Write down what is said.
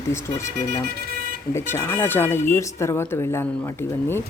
స్టోర్స్కి వెళ్ళాం. అంటే చాలా చాలా ఇయర్స్ తర్వాత వెళ్ళాను అనమాట ఇవన్నీ.